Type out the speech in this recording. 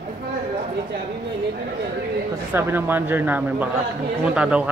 Kasi sabi ng manager namin, baka pumunta daw.